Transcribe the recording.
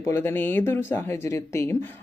അതുപോലെ തന്നെ ഏതൊരു സാഹചര്യത്തെയും.